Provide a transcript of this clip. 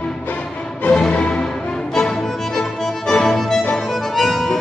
(no speech)